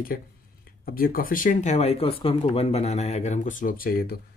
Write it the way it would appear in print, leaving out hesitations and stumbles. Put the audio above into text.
ठीक है। अब जो कोफिशिएंट है y का उसको हमको 1 बनाना है अगर हमको स्लोप चाहिए तो।